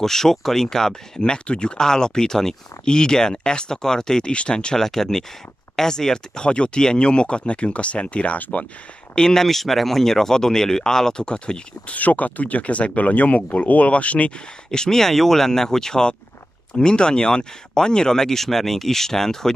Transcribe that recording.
sokkal inkább meg tudjuk állapítani. Igen, ezt akarta itt Isten cselekedni. Ezért hagyott ilyen nyomokat nekünk a Szentírásban. Én nem ismerem annyira vadon élő állatokat, hogy sokat tudjak ezekből a nyomokból olvasni, és milyen jó lenne, hogyha mindannyian annyira megismernénk Istent, hogy